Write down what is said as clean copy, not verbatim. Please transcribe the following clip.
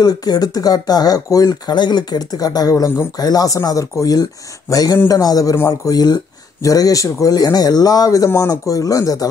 எடுத்துக்காட்டாக, கோயில் கலைகளுக்கு எடுத்துக்காட்டாக விளங்கும் கைலாசநாதர் கோயில், வைகுண்டநாத பெருமாள் கோயில், ஜுரகேஸ்வரர் கோயில் என எல்லா விதமான கோயில்களும் இந்த